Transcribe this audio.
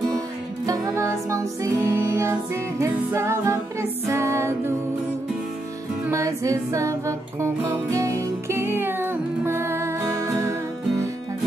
Juntava as mãozinhas e rezava apressado, mas rezava como alguém que ama.